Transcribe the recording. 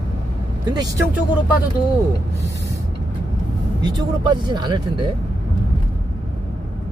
근데 시청 쪽으로 빠져도 이쪽으로 빠지진 않을 텐데.